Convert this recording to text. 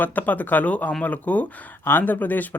కొత్త పథకాలు అమలుకు ఆంధ్రప్రదేశ్.